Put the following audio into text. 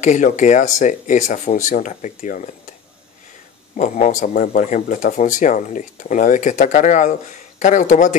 Qué es lo que hace esa función respectivamente. Vamos a poner por ejemplo esta función, listo. Una vez que está cargado, carga automática.